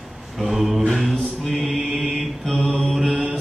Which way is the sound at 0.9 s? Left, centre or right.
Centre.